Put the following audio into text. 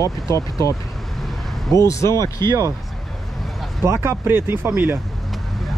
Top, top, top. Golzão aqui, ó. Placa preta, hein, família?